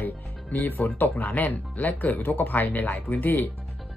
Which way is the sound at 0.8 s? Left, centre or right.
Left.